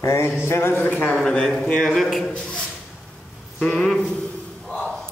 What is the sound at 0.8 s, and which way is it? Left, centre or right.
A man's voice, centre.